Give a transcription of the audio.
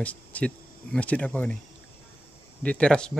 Masjid apa ini? Di teras.